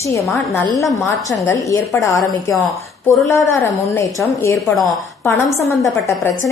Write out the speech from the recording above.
நிச்சயமா நல்ல மாற்றங்கள் ஏற்பட ஆரம்பிக்கும். பொருளாதார முன்னேற்றம் ஏற்படும். பணம் சம்பந்தப்பட்ட பிரச்சனை.